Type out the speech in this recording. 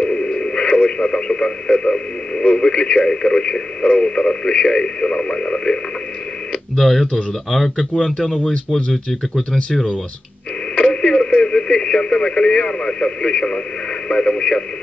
Срочно там что-то, это, выключай, короче, роутер отключай, и все нормально, например. Да, я тоже, да. А какую антенну вы используете, какой трансивер у вас? Трансивер TS2000, антенна коллинеарная сейчас включена на этом участке.